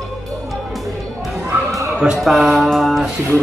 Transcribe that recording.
Basta siguro.